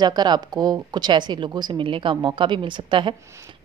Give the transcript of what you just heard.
जाकर आपको कुछ ऐसे लोगों से मिलने का मौका भी मिल सकता है।